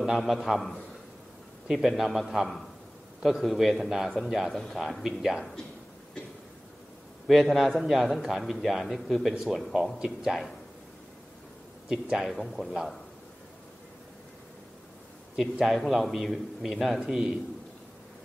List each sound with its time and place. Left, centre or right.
0.0 s a man's voice: centre
7.2 s a man's voice: centre
11.9 s a man's voice: centre
15.6 s a man's voice: centre